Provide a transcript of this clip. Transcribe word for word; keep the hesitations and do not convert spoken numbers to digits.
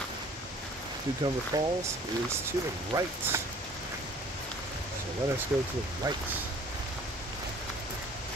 Cucumber Falls is to the right. So let us go to the right.